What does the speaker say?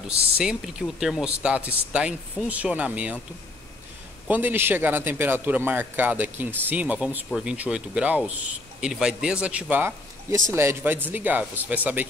Sempre que o termostato está em funcionamento. Quando ele chegar na temperatura marcada aqui em cima, vamos por 28 graus, ele vai desativar e esse LED vai desligar. Você vai saber que